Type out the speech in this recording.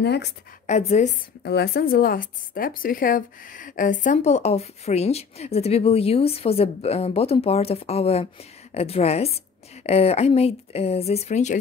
Next, at this lesson, the last steps, we have a sample of fringe that we will use for the bottom part of our dress. I made this fringe a